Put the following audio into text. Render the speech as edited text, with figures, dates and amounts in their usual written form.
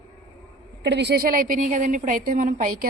ఇక్కడ విశేషాలు అయిపోయినాయి కదండి. ఇప్పుడు అయితే మనం పైకి.